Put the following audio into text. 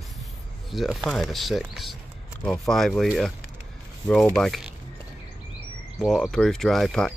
Is it a 5 or 6? Or 5 litre roll bag, waterproof dry pack.